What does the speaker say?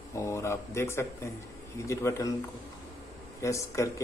और आप देख सकते हैं एग्जिट बटन को प्रेस करके।